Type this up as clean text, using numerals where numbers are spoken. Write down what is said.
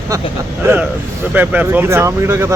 അല്ല, പെർഫോമൻസ്. ഗ്രാമീണ കഥ.